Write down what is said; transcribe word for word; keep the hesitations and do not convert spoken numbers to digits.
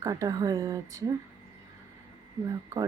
কাটা হয়ে গেছে।